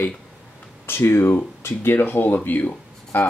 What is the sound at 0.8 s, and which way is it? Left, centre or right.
Speech, left.